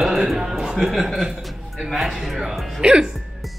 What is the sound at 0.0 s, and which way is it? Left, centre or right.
Speech, centre.